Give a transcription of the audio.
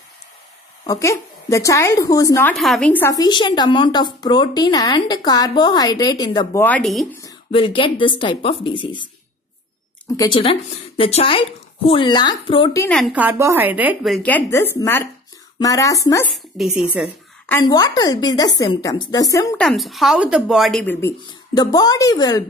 Okay. The child who is not having sufficient amount of protein and carbohydrate in the body will get this type of disease. Okay, children. The child who lack protein and carbohydrate will get this marasmus diseases. And what will be the symptoms? The symptoms, how the body will be. The body will